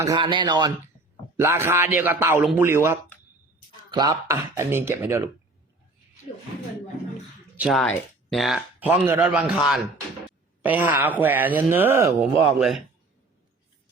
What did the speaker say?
งคารแน่นอน ราคาเดียวกับเต่าหลวงปู่หลิวครับ ครับอ่ะอันนี้เก็บให้ด้วยลูก หลวงพ่อเงินวัดบางคลาน ใช่เนี่ยเพราะเงินวัดบางคลาน ไปหาแขวนกันเนอะผมบอกเลย